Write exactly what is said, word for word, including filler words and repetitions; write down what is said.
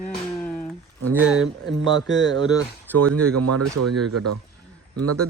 ഇനി ഉമ്മാക്ക് ഒരു ചോദ്യം ചോദിക്കാം, ഉമ്മാന്റെ ഒരു ചോദ്യം ചോദിക്കട്ടോ. ഇന്നത്തെ.